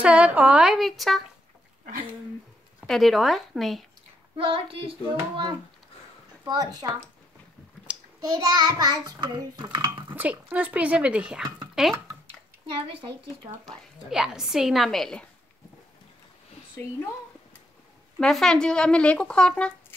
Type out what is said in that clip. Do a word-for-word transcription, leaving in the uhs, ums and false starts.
Taget et øje, Victor? Er det et øje? Nej. Hvor de store bolsjer. Det der er bare et spøgelse. Se, nu spiser vi det her. Ikke? Jeg vil ikke de store bolsjer. Ja, senere, Melle. Senere? Hvad fandt de ud af med Lego-kortene?